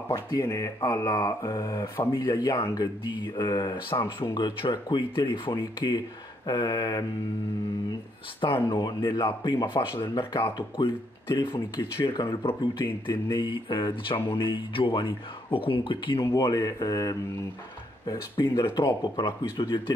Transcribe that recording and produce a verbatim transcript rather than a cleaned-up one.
Appartiene alla eh, famiglia Young di eh, Samsung, cioè quei telefoni che ehm, stanno nella prima fascia del mercato, quei telefoni che cercano il proprio utente nei, eh, diciamo, nei giovani o comunque chi non vuole ehm, eh, spendere troppo per l'acquisto del telefono.